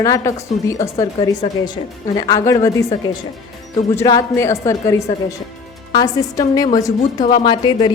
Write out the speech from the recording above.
કર્ણાટક સુધી અસર કરી શકે છે અને આગળ વધી શકે છે, તો ગુજરાતને અસર કરી શકે છે. આ સિસ્ટમને મજબૂત થવા માટે.